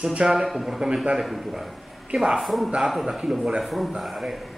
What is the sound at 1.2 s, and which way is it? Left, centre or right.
Speech, centre.